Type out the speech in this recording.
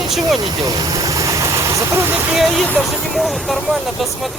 Ничего не делают. Сотрудники ГАИ даже не могут нормально досмотреть.